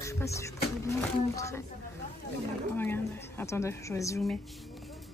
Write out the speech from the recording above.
Je sais pas si je pourrais bien vous montrer. Regardez. Attendez, je vais zoomer.